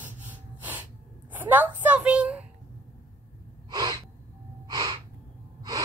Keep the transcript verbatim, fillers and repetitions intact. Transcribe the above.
Smell something.